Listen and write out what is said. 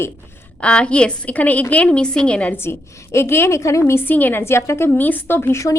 Yes, এখানে again missing energy, again এখানে missing energy. আপনাকে মিস তো ভীষণই।